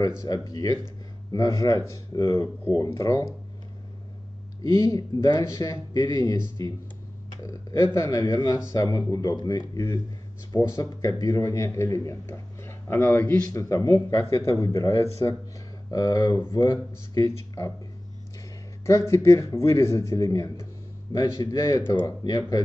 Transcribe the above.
Объект, нажать Ctrl и дальше перенести. Это, наверное, самый удобный способ копирования элементов. Аналогично тому, как это выбирается в SketchUp. Как теперь вырезать элемент? Значит, для этого необходимо